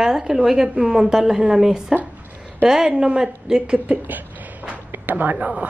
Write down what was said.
Que luego hay que montarlas en la mesa. No me... Esta mano.